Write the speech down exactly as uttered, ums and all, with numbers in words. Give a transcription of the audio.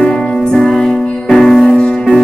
Second time you fetched a